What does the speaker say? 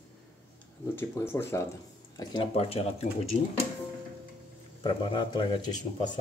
Do tipo reforçada. Aqui na parte ela tem um rodinho para barata, lagartixa não passar.